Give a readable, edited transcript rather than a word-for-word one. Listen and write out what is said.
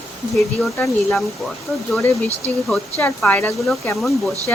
ভিডিওটা নিলাম। কত জোরে বৃষ্টি হচ্ছে আর পায়রাগুলো কেমন বসে।